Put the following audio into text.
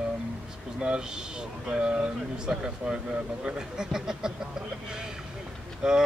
Spoznaš, da ni vsaka tvoja ideja dobra ideja.